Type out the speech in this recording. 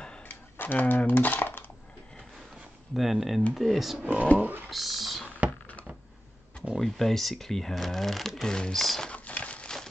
And then in this box, what we basically have is